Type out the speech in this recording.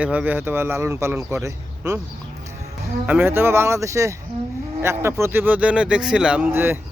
এভাবে হয়তো বা লালন পালন করে। আমি হয়তো বা বাংলাদেশে একটা প্রতিবেদনে দেখছিলাম যে।